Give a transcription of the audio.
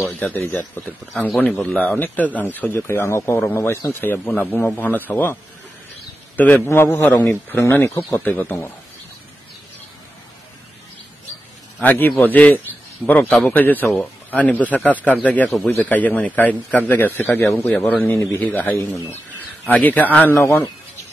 Jateri jat poter pot. Ang boni bodla onekta ang sojjo khaio, ang o kokrokno waisa saya buna buma buphano sao. Tobe buma bupharokni phwrwngnani khub kortoibo tongo. Agi bo je borok tabuk khai je sao, ani bwsa kas kakjak ya kho, bui bai kaijakmani, kakjak ya, swkak ya, wngkuk ya, borok nini bihik ahai hinwi. Agi khe a nogo.